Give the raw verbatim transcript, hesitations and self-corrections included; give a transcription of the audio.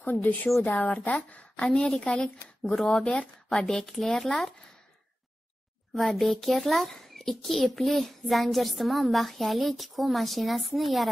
Xuddi shu davrda amerikalik Grober va Beklerlar va Bekerlar ikki ipli zanjirsimon baxyali tikuv mashinasini yaratgan.